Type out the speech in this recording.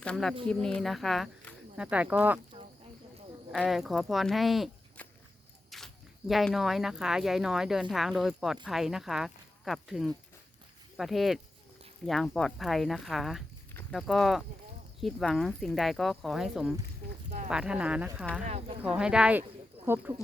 สำหรับคลิปนี้นะคะน้าต่ายก็ ขอพรให้ ยายน้อยนะคะยายน้อยเดินทางโดยปลอดภัยนะคะ กลับถึง ประเทศ อย่างปลอดภัยนะคะ แล้วก็ คิดหวังสิ่งใดก็ขอให้สมปรารถนานะคะ ขอให้ได้ครบทุก